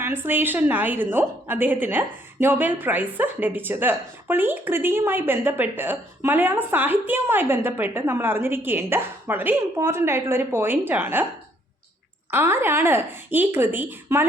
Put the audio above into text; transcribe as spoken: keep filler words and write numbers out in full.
ട്രാൻസ്ലേഷനായിരുന്നു അദ്ദേഹത്തിന് Nobel prize ലഭിച്ചത്. അപ്പോൾ ഈ കൃതിയുമായി ബന്ധപ്പെട്ട്, മലയാള സാഹിത്യവുമായി ബന്ധപ്പെട്ട് നമ്മൾ അറിഞ്ഞിരിക്കേണ്ട വളരെ ഇമ്പോർട്ടന്റ് ആയിട്ടുള്ളൊരു പോയിന്റാണ്, ആരാണ് ഈ കൃതി മലയാള